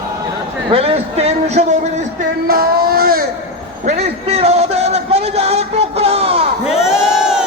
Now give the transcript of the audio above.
ফিলিস্তিন শুধু ফিলিস্তিন নয়, ফিলিস্তিন আমাদের কলিজার টুকরা।